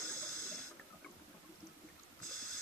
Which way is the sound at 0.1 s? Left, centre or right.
Left.